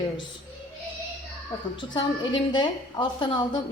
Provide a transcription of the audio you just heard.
Bakın tutam elimde, alttan aldım.